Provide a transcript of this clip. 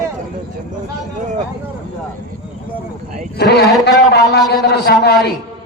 శ్రీ హరిహర బాలనాగేంద్ర స్వామి వారి.